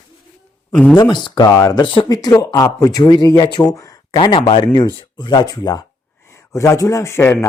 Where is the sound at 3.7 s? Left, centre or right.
Left.